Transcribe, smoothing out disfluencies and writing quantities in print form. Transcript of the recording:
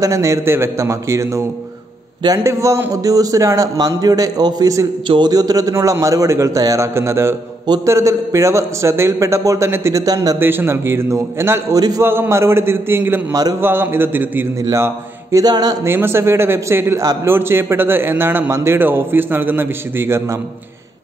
തന്നെ നേരത്തെ വ്യക്തമാക്കിയിരുന്നു. രണ്ട് വിഭാഗം ഉദ്യോഗസ്ഥരാണ് മന്ത്രിയുടെ ഓഫീസിൽ ചോദ്യോത്തരത്തിനുള്ള മറുപടികൾ തയ്യാറാക്കുന്നത്. ഉത്തരത്തിൽ പിഴവ് ശ്രദ്ധയിൽപ്പെട്ടപ്പോൾ തന്നെ തിരുത്താൻ നിർദ്ദേശം നൽകിയിരുന്നു. എന്നാൽ ഒരു വിഭാഗം മറുപടി തിരുത്തിയെങ്കിലും മറുവിഭാഗം ഇത് തിരുത്തിയിരുന്നില്ല. ഇതാണ് നിയമസഭയുടെ വെബ്സൈറ്റിൽ അപ്ലോഡ് ചെയ്യപ്പെട്ടത് എന്നാണ് മന്ത്രിയുടെ ഓഫീസ് നൽകുന്ന വിശദീകരണം.